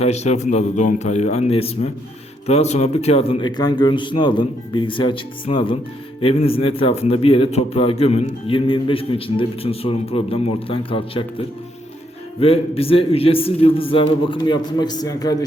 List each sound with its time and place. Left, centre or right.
0.0 s a man's voice: left
12.4 s a man's voice: left